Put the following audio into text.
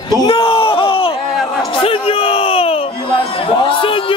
No! Senyor! I les Senyor!